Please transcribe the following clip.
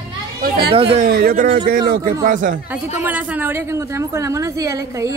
O sea, entonces yo creo que es lo que pasa. Así como las zanahorias que encontramos con la mona, sí ya les caía.